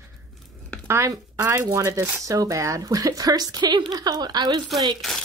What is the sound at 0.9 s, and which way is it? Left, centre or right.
A woman's voice, right.